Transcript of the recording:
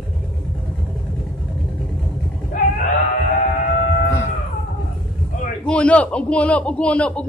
Going up, I'm going up, I'm going up, I'm